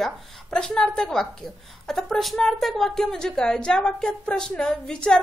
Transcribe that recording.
प्रश्नार्थक वाक्य. आता प्रश्नार्थक वाक्य म्हणजे काय? ज्या वाक्यात प्रश्न विचार.